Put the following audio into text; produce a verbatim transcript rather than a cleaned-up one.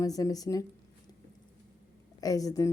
Malzemesini ezdim.